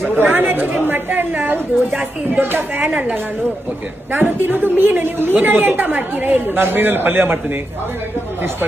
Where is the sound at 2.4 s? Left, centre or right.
Right.